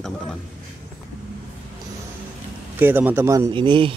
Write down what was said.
Teman-teman. Oke teman-teman, ini